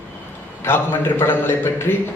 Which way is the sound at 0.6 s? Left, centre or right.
Left.